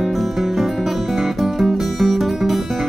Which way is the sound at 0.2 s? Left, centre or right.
Centre.